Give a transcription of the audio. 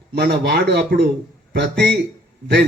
మన వార్డు అప్పుడు ప్రతి డ్రైన్.